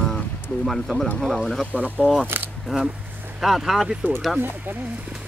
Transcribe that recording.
ดูมันสำปะหลังของเรานะครับตลก นะครับกล้าท้าพิสูจน์ครับ